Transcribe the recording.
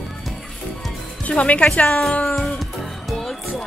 去旁边开箱。我。